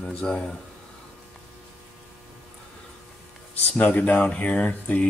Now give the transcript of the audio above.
As I snug it down here, the